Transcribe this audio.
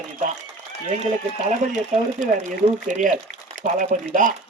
தான். எங்களுக்கு தளபதியை தவிர்த்து வேற எதுவும் தெரியாது, தளபதி தான்.